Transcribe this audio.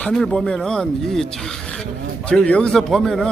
하늘 보면은 저 여기서 보면은.